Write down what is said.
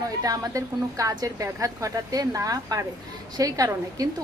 এটা আমাদের কোনো কাজের ব্যাঘাত ঘটাতে না পারে সেই কারণে। কিন্তু।